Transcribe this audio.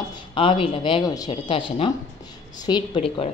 ஆவியில் வேக வச்சு எடுத்தாச்சுன்னா ஸ்வீட் பிடி.